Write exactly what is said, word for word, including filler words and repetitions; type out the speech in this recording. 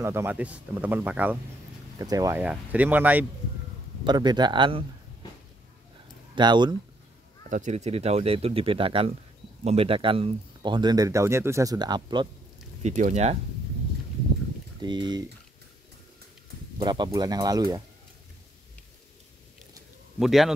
Otomatis teman-teman bakal kecewa ya. Jadi mengenai perbedaan daun atau ciri-ciri daunnya itu dibedakan, membedakan pohon durian dari daunnya itu saya sudah upload videonya di beberapa bulan yang lalu ya. Kemudian.